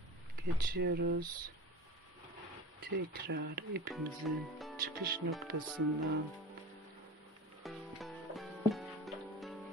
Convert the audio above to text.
Geçiyoruz. Tekrar ipimizin çıkış noktasından.